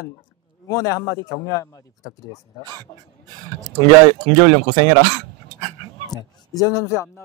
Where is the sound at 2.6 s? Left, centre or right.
Right.